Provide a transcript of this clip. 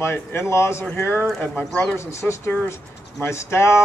My in-laws are here, and my brothers and sisters, my staff.